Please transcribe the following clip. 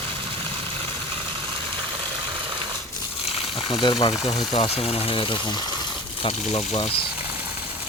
আপনাদের বাড়িতে হয়তো আছে মনে হয় এরকম কাঠগোলাপ গাছ।